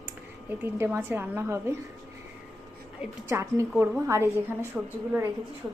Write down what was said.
এই তিনটে মাছ রান্না হবে, একটু চাটনি করব। আর এই যেখানে সবজিগুলো রেখেছি।